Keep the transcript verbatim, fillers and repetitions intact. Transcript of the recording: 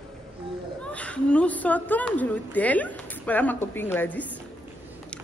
Nous sortons de l'hôtel. Voilà ma copine Gladys.